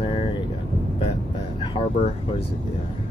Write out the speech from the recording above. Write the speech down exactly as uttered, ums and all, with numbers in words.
There you got Bat, Bat Harbor. What is it? Yeah.